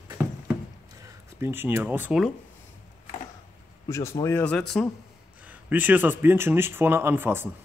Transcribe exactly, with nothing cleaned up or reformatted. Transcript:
Das Birnchen hier raushole. Durch das neue ersetzen. Wichtig ist, das Birnchen nicht vorne anfassen.